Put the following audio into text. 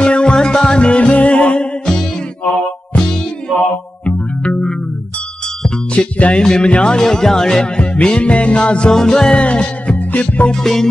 ရင်ဝမ်းသာနေမယ်။ ချစ်တိုင်းမညာရဲ့ကြတဲ့မင်းနဲ့ငါစုံတွဲပြပုတ်ပင်။